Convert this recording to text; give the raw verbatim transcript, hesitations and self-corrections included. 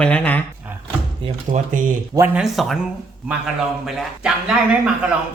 ไปแล้วนะอ่ะเตรียมตัวตี วันนั้นสอนมากะลองไปแล้วจำได้ไหมมากะลอง